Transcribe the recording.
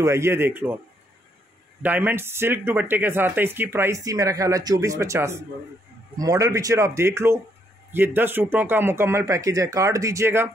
है, ये देख लो आप, डायमंड सिल्क दुपट्टे के साथ है। इसकी प्राइस थी मेरा ख्याल है 2450। मॉडल पिक्चर आप देख लो। ये 10 सूटों का मुकम्मल पैकेज है, कार्ड दीजिएगा।